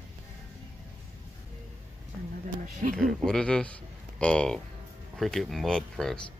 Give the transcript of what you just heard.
Another machine. Okay, what is this? Oh, Cricut Mug Press.